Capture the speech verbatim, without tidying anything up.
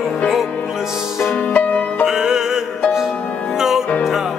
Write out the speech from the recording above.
Hopeless, there's no doubt.